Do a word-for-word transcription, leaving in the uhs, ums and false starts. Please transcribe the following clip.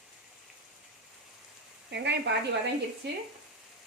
வெங்காயம் பாதி வதங்கிருச்சு.